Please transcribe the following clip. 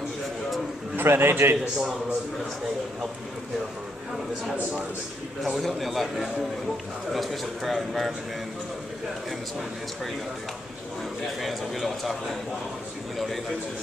Looking forward to it. Trent, AJ. Going on the road to Penn State helped you prepare for this kind of environment? Oh, it helped me a lot, man. Especially the crowd environment, man. The atmosphere, man, it's crazy out there. Their fans are really on top of you. You know, they not gonna